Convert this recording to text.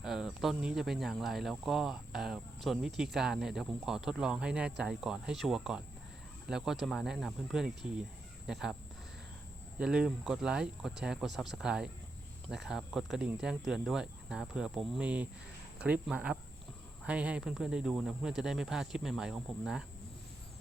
ต้นนี้จะเป็นอย่างไรแล้วก็ ส่วนวิธีการเนี่ยเดี๋ยวผมขอทดลองให้แน่ใจก่อนให้ชัวร์ก่อน แล้วก็จะมาแนะนำเพื่อนๆอีกทีนะครับ อย่าลืมกดไลค์กดแชร์กด Subscribe นะครับกดกระดิ่งแจ้งเตือนด้วยนะเผื่อผมมีคลิปมาอัพ ให้เพื่อนๆได้ดูนะเพื่อนๆจะได้ไม่พลาดคลิปใหม่ๆของผมนะ